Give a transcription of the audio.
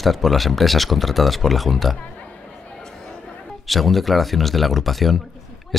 Por las empresas contratadas por la Junta. Según declaraciones de la agrupación,